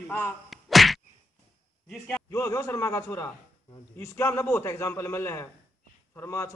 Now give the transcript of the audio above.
हाँ। जिसके यो हो गया शर्मा का छोरा, इसके हमने बहुत एग्जाम्पल मिले हैं। शर्मा।